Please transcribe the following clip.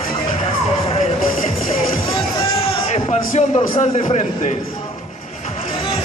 Expansión dorsal de frente.